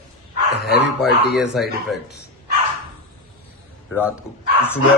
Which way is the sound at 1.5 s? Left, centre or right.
Centre.